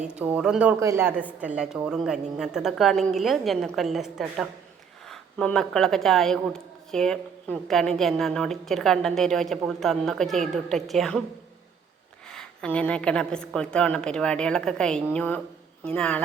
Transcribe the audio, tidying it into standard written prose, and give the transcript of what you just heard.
ചോറും തോൾക്കും വല്ലാതെ ഇഷ്ടമല്ല. ചോറും കഞ്ഞി ഇങ്ങനത്തതൊക്കെ ആണെങ്കിൽ ജന്നക്ക് നല്ല ഇഷ്ടം കേട്ടോ. അപ്പം മക്കളൊക്കെ ചായ കുടിച്ച് നിൽക്കുകയാണ്. ജന്നനോട് ഇച്ചിരി കണ്ടം തരുമോ ചോദിച്ചപ്പോൾ തന്നൊക്കെ ചെയ്തിട്ടച്ചാ. അങ്ങനെയൊക്കെയാണ്. അപ്പോൾ സ്കൂളത്തെ ഓണപ്പരിപാടികളൊക്കെ കഴിഞ്ഞു. ഇനി നാളെ.